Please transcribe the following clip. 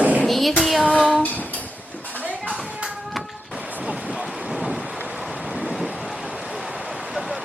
안녕히 계세요.